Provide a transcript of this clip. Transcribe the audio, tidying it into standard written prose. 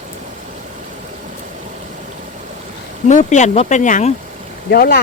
มือเปลี่ยนบ่เป็นหยัง เดี๋ยวล้าง